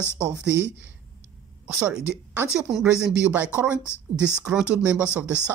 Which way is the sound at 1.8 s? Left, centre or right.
Centre.